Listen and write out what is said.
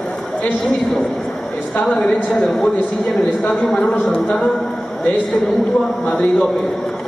Es suizo, está a la derecha del juez de silla en el estadio Manolo Santana de este Mutua Madrid Open.